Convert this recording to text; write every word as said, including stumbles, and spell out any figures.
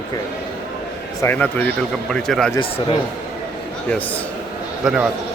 Okay, Sainath vegetal कंपनीचे Rajesh sir. Yes, धन्यवाद.